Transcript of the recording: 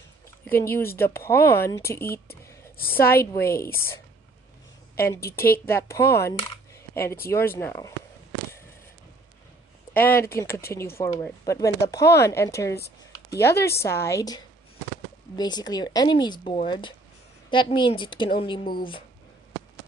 You can use the pawn to eat sideways. And you take that pawn, and it's yours now. And it can continue forward. But when the pawn enters the other side, basically your enemy's board, that means it can only move.